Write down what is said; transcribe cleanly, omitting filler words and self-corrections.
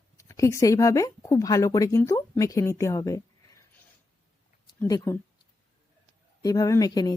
ঠিক সেইভাবে খুব ভালো করে কিন্তু মেখে নিতে হবে। দেখুন, এইভাবে মেখে নিই।